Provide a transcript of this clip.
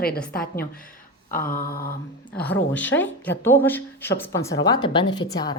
І достатньо грошей для того ж, щоб спонсорувати бенефіціара.